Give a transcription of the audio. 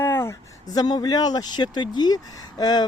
Замовляла ще тоді.